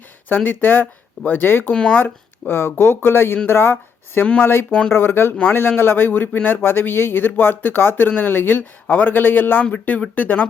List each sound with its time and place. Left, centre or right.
0.3 s speech: left
1.7 s speech: centre
2.0 s speech: left